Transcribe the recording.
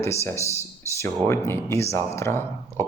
Сьогодні і завтра.